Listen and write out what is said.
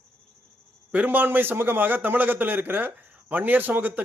பெரும்பான்மை சமூகமாக தமிழகத்தில் இருக்கிற வன்னியர் சமூகத்தை.